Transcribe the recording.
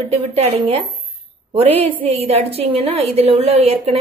விட்டு விட்டு அடிங்க. ஒரே இது அடிச்சிங்கன்னா இதில் உள்ள ஏற்கனவே.